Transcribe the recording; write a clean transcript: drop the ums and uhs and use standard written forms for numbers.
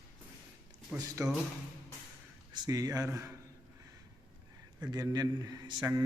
Tapos ito, CR. Lagyan yan, isang